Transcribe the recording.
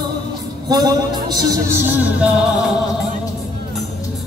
浑身是胆。